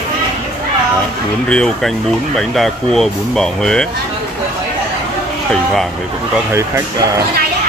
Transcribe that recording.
Đó, bún riêu, canh bún, bánh đa cua, bún bò Huế. Thỉnh thoảng thì cũng có thấy khách.